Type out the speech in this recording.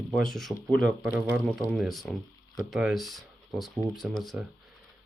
Бачу, що пуля перевернута вниз. Он пытаюсь плоскогубцями це.